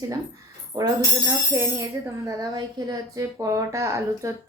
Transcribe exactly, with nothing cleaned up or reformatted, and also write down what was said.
ছিলাম, ওরাও দুজনেও খেয়ে নিয়েছে। তোমার দাদাভাই খেলে হচ্ছে পরোটা, আলু চট।